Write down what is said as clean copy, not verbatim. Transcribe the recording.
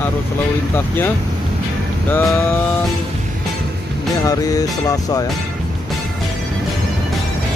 Arus lalu lintasnya. Dan ini hari Selasa ya.